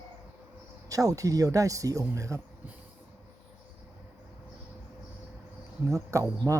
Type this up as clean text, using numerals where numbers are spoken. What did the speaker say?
เช่าทีเดียวได้4องค์เลยครับ เนื้อเก่ามาก